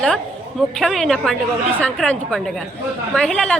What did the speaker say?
ముఖ్యమైన పండుగ ఒకటి సంక్రాంతి పండుగ. మహిళల.